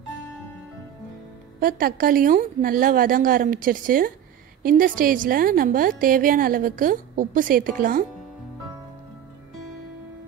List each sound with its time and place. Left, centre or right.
1.6 s a woman's voice: right